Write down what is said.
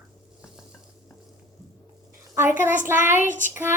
Arkadaşlar çıkar.